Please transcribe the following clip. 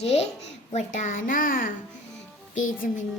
वटाणा. Ps म्हणजे.